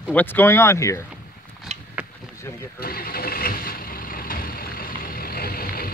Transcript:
What's going on here? Nobody's gonna get hurt.